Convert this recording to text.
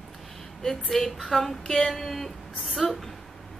It's a pumpkin soup.